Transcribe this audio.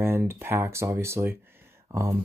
End packs, obviously.